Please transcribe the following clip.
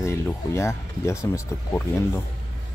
De lujo, ya se me está ocurriendo.